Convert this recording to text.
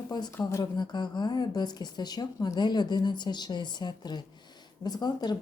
Польського виробника Гая без кісточок, модель 1163. Бюстгальтер.